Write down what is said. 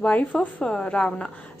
Wife of Ravana.